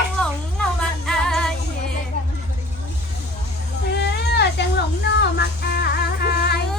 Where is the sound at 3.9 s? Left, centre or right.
Left.